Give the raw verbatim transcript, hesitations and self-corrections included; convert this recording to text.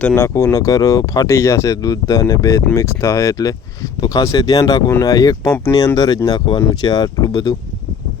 નાખવું, નકર ફાટી જશે દૂધ અને બે મિક્સ થાય એટલે. તો ખાસ એ ધ્યાન રાખવાનું, આ એક પંપની અંદર જ નાખવાનું છે આટલું બધું.